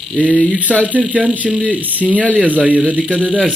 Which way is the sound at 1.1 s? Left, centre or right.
Right.